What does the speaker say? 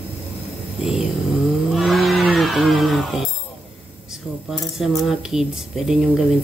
Ayun. Tingnan natin. So, para sa mga kids, pwede nyo gawin.